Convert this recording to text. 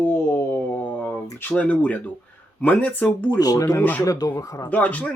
Або члени уряду. Мене це обурювало, члени тому що наглядових рад. Да, члени.